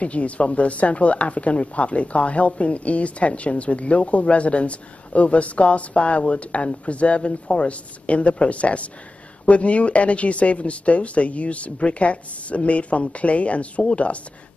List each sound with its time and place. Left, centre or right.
0.0 s speech: left